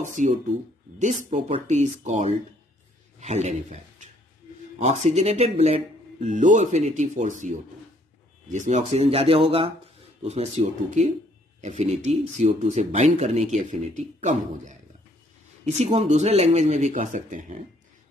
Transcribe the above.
CO2, this property is called Haldane effect. Oxygenated blood low affinity for CO2, जिसमें oxygen ज्यादा होगा तो उसमें CO2 की एफिनिटी, CO2 से बाइंड करने की एफिनिटी कम हो जाएगा। इसी को हम दूसरे लैंग्वेज में भी कह सकते हैं।